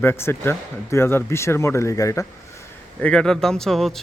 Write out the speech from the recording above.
Back সাইডটা 2020-এর model এই গাড়িটা। এই গাড়িটার দাম চাওয়া হচ্ছে।